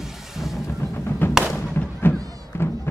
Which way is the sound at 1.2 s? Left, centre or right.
Left.